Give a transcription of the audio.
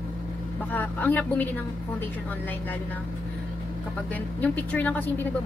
Baka, ang hirap bumili ng foundation online, lalo na kapag yung picture lang kasi yung pinagbabago.